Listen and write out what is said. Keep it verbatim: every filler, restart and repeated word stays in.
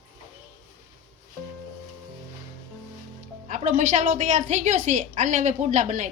આપણો મસાલો તૈયાર થઈ ગયો છે. આને હવે પુડલા બનાવી.